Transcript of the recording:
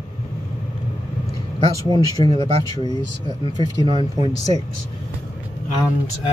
That's one string of the batteries at 59.6, and